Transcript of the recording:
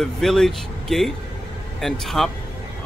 The village gate and top.